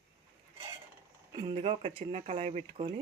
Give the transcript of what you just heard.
ముందుగా ఒక చిన్న కళాయి పెట్టుకొని.